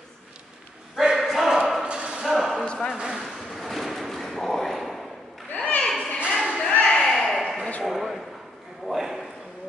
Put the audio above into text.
Break, tunnel, tunnel. He was fine there. Good boy. Good, Tim, good. Nice reward. Good boy.